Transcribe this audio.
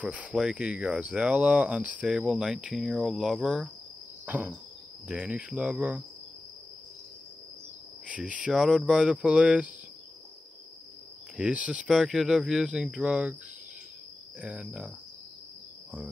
With flaky Gazella, unstable 19-year-old lover, Danish lover. She's shadowed by the police. He's suspected of using drugs, and